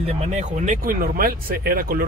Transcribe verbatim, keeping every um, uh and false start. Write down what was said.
De manejo. En eco y normal se era color.